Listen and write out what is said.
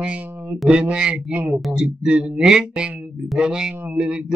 Deneyimlediklerini.